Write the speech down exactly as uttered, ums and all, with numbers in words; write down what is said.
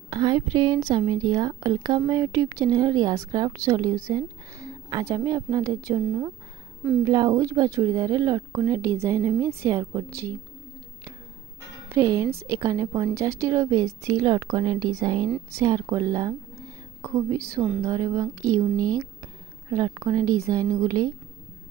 Hi friends, আমি Riya. Welcome my YouTube channel Riya's Craft Solution. আজ আমি আপনাদের জন্য ব্লাউজ বা চুড়িদারের লটকনের ডিজাইন আমি শেয়ার করছি। ফ্রেন্ডস, এখানে পঞ্চাশটিরও বেশি লটকনের ডিজাইন শেয়ার করলাম। খুবই সুন্দর এবং ইউনিক লটকনের ডিজাইনগুলি।